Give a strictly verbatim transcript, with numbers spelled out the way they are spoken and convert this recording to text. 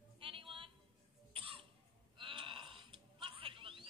Anyone? Ugh. Let's take a look at the